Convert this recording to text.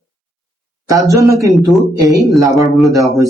তার জন্য কিন্তু এই লাভার গুলো দেওয়া হয়েছে।